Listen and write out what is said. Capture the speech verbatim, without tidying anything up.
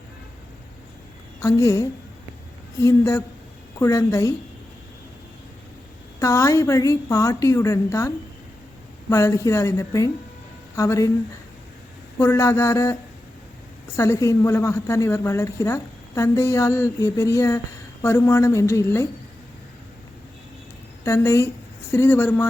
அங்கே இந்த குழந்தை தாய் வழி பாட்டியுடன் தான் வளர்கிறார். இந்த பெண் அவரின் பொருளாதார சலுகையின் மூலமாகத்தான் இவர் வளர்கிறார். தந்தையால் பெரிய வருமானம் என்று இல்லை. தந்தை சிறிது வருமானம்.